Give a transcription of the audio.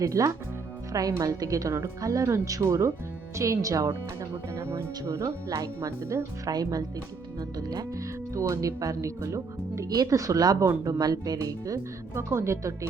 ಇಡ್ಲ fry ಮಲ್ತ್ ಗೆತೊನೊಡು. Colour ಒಂಚೂರು change ಆವೊಡು, ಅದ ಮುಟ್ಟ ನಮ ಒಂಚೂರು ಲೈಕ್ ಮಲ್ತುದು ಫ್ರೈ ಮಲ್ತ್ ಗೆತೊನೊಂದುಲ್ಲೆ. ತೂವೊಂದಿಪ್ಪರ್ ನಿಕುಲು ಉಂದು ಏತ್ ಸುಲಭ ಉಂಡು ಮಲ್ಪೆರೆಗ್. ಬೊಕ ಉಂದೆತೊಟ್ಟಿಗೆ.